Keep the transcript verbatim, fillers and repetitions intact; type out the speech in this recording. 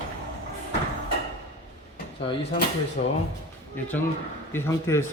자, 이 상태에서 이 정, 이 상태에서.